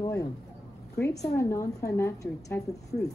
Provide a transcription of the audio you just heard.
Oil. Grapes are a non-climacteric type of fruit.